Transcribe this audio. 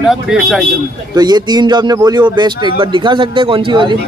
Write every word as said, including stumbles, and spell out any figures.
Best item है। तो ये तीन जो आपने बोली वो बेस्ट, एक बार दिखा सकते हैं कौन सी वाली?